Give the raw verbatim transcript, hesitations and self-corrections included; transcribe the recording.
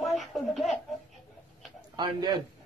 My spaghetti. I'm dead.